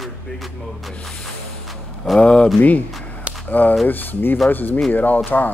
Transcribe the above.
Your biggest motivator? Me. It's me versus me at all times.